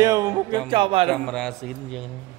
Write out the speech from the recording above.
មុខខ្ញុំចប់ហើយ កាមេរ៉ាស៊ីនយើង។